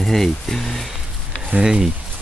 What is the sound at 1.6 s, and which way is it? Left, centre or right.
Speech, centre.